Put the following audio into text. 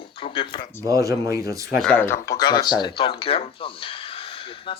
Klubie Pracy. Boże moi drodzy, słuchaj dalej. Tam pogadać z Słuchaj dalej. Tomkiem.